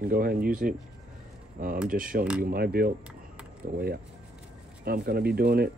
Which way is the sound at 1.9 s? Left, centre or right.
Right.